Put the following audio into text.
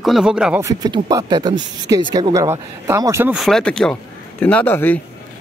Quando eu vou gravar, eu fico feito um pateta. Não esqueça que é que eu vou gravar. Tava mostrando flat aqui, ó. Tem nada a ver.